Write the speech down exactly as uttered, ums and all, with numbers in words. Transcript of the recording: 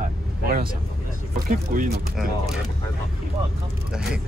わかりました。結構いいの食ってる。